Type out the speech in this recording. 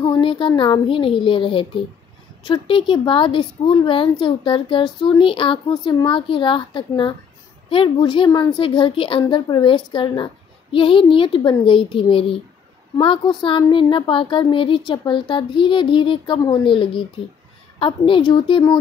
होने का नाम ही नहीं ले रहे थे। छुट्टी के बाद स्कूल वैन से उतरकर सूनी आंखों से माँ की राह तकना, फिर बुझे मन से घर के अंदर प्रवेश करना, यही नियति बन गई थी मेरी। माँ को सामने न पाकर मेरी चपलता धीरे धीरे कम होने लगी थी। अपने जूते।